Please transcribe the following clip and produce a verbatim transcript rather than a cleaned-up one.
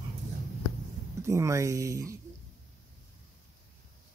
Ating may.